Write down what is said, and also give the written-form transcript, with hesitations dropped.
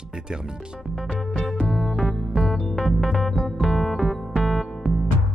Et thermique.